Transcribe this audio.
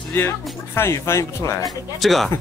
直接汉语翻译不出来。这个。